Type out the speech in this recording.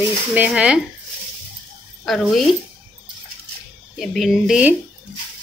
इसमें है अरुई, ये भिंडी।